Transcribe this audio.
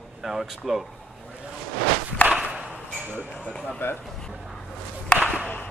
Now explode. Good. That's not bad.